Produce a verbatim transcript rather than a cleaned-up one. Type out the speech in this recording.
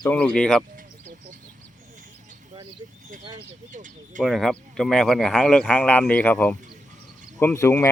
ทรงลูกดีครับ พวกนะครับเจ้าแม่คนก็หางเลิกหางลามดีครับผม ความสูงแม่